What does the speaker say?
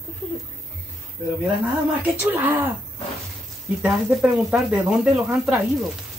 Pero mira nada más, qué chulada. Y te has de preguntar de dónde los han traído.